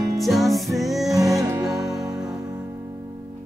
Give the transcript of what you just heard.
ကျဆင်းလာ။